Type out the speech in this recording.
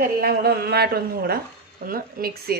എല്ലാം കൂടെ നന്നായിട്ടൊന്നും കൂടെ ഒന്ന് മിക്സ് ചെയ്ത്.